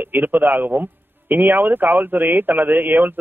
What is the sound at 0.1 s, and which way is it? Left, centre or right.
A man's voice, right.